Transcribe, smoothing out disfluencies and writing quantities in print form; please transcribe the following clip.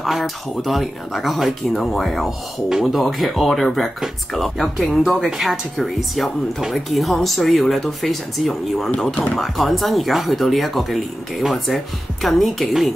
iHerb 好多年啦，大家可以見到我係有好多嘅 order records 噶咯，有勁多嘅 categories，有唔同嘅健康需要咧，都非常之容易揾到。同埋講真，而家去到呢一個嘅年紀，或者近呢幾年。